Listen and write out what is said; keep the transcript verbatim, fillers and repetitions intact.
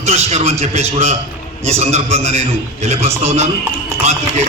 సంతోషకరం అని చెప్పేసి కూడా ఈ సందర్భంగా నేను తెలియపరుస్తా ఉన్నాను. పాత్రికేయ.